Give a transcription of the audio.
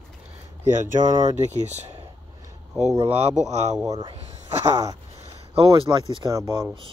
Yeah, John R. Dickey's old reliable iWater. I've always liked these kind of bottles.